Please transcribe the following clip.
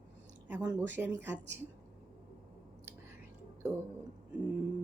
এখন বসে আমি খাচ্ছি। তো।